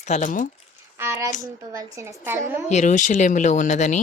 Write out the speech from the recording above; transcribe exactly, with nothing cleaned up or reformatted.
స్థలము ఆరాధింపవలసిన స్థలము యెరూషలేములో ఉన్నదని.